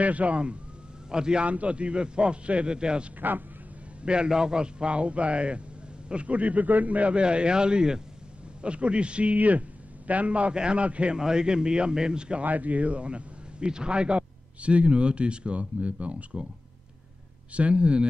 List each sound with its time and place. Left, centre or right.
0.0 s a man's voice: right
1.5 s a man's voice: right
3.2 s speech: right
4.0 s a man's voice: right
11.1 s a man's voice: centre
12.4 s a man's voice: right
17.6 s a man's voice: right